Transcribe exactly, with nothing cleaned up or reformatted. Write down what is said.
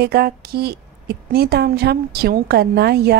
कि इतनी तामझाम क्यों करना, या।